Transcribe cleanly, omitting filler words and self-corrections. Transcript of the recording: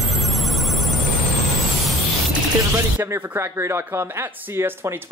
Hey everybody, Kevin here for CrackBerry.com at CES 2012.